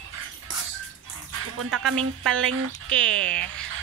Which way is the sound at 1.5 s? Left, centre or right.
Right.